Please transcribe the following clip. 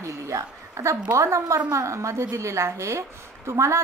लिया. आता ब नंबर मध्ये दिलेला आहे तुम्हाला.